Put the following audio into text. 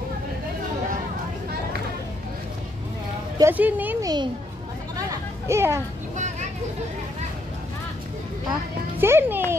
Ke sini nih. Iya. Hah? Sini.